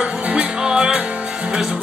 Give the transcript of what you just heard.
Who we are. There's a